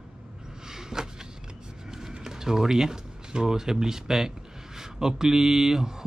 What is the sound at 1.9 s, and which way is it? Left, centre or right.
Music, centre.